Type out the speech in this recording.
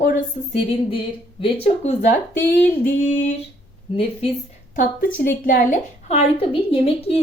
Orası serindir ve çok uzak değildir. Nefis tatlı çileklerle harika bir yemek.